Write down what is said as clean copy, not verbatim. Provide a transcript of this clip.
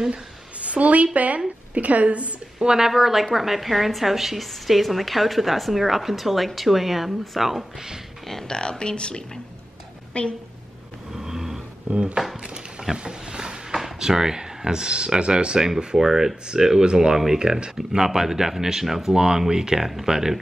Sleeping, because whenever like we're at my parents' house, she stays on the couch with us, and we were up until like 2 a.m. So, and Bane's sleeping. Bane. Yep. Sorry, as I was saying before, it was a long weekend. Not by the definition of long weekend, but it